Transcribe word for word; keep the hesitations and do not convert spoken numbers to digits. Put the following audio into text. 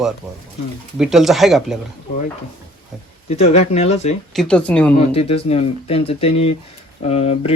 बर बर हम्म. बिटलचं आहे का आपल्याकडं? हो, आहे की. तिथं घाटण्यालाच आहे. तिथंच नेऊन? हो, तिथंच नेऊन त्यांचं त्यांनी.